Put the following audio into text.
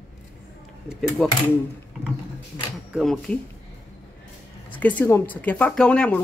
Ele pegou aqui um facão aqui. Esqueci o nome disso aqui. É facão, né, amor?